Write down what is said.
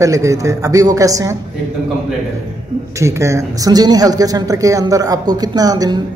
पहले गए थे, अभी वो कैसे हैं? एकदम कंप्लीट है। ठीक है। संजीवनी health care centre के अंदर आपको कितना दिन?